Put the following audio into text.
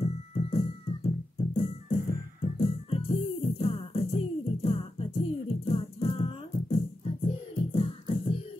A tootie ta, a tootie ta, a tootie ta ta. A tootie ta, a tootie.